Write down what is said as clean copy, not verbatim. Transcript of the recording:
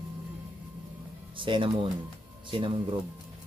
Cinnamon. Cinnamon Grove.